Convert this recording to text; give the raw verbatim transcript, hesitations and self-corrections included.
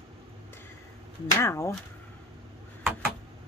Now,